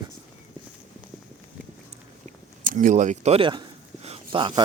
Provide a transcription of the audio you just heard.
Вілла Вікторія. Так.